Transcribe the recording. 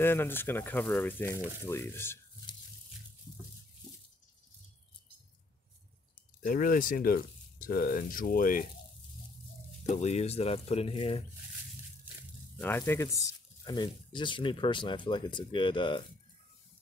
Then I'm just going to cover everything with the leaves. They really seem to enjoy the leaves that I've put in here. And I think it's, I mean, just for me personally, I feel like it's a good